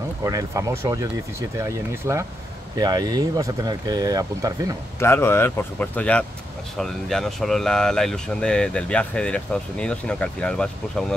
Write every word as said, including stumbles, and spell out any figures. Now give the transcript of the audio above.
¿No? Con el famoso hoyo diecisiete ahí en Isla, que ahí vas a tener que apuntar fino. Claro, a ver, por supuesto ya, ya no solo la, la ilusión de, del viaje de ir a Estados Unidos, sino que al final vas, pues, a uno